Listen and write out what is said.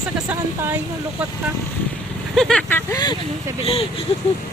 Sagasaan tayo, lukot ka. Ano, 7-Eleven.